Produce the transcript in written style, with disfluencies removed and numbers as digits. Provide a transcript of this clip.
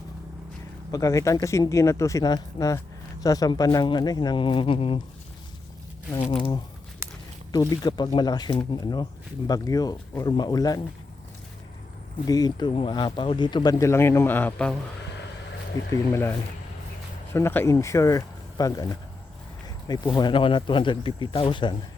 Pagkakitaan kasi hindi na to na sasampa ng ano eh, ng tubig kapag malakas yung ano, yung bagyo or maulan. Hindi ito umaapaw. Dito banda lang yun umaapaw. Dito yung malalim. So naka-insure pag ano, may puhunan ako na 250,000.